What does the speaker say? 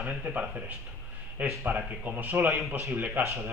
Para hacer esto. Es para que, como solo hay un posible caso de